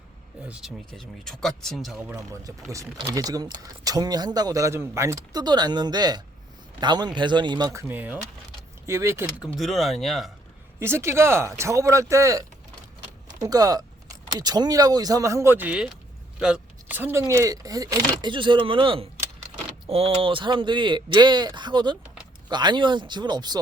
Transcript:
지금 이렇게 좀 족같은 작업을 한번 이제 보겠습니다. 이게 지금 정리한다고 내가 좀 많이 뜯어놨는데 남은 배선이 이만큼이에요. 이게 왜 이렇게 좀 늘어나느냐? 이 새끼가 작업을 할 때 그러니까 이 정리라고 이 사람은 한 거지. 그러니까 선정리 해주세요 그러면은 사람들이 예 하거든. 그러니까 아니요 한 집은 없어.